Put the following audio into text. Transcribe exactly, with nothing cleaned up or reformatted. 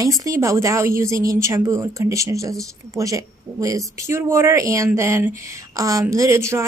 Nicely, but without using any shampoo or conditioner. Just wash it with pure water and then um, let it dry.